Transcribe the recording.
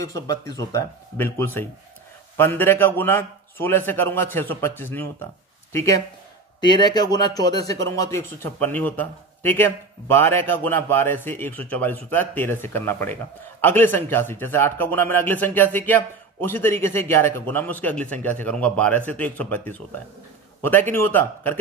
132 होता है, बिल्कुल सही। 15 का गुना 16 से करूंगा 625 नहीं होता, ठीक है। 13 का गुना 14 से करूंगा तो 156 नहीं होता, ठीक है। 12 का गुना 12 से 144 होता है, 13 से करना पड़ेगा। अगले संख्या से, जैसे 8 का गुना मैंने अगली संख्या से किया, उसी तरीके से 11 का गुना मैं उसकी अगली संख्या से करूंगा 12 से, तो 132 होता है। होता है कि नहीं होता? करके।